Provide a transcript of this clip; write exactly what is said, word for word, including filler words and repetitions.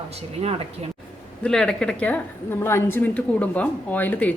ആവശ്യമില്ല. ഞാൻ അടയ്ക്കുകയാണ്. ഇതിൽ ഇടയ്ക്കിടയ്ക്ക് നമ്മൾ അഞ്ച് മിനിറ്റ് കൂടുമ്പം ഓയിൽ തേച്ച്.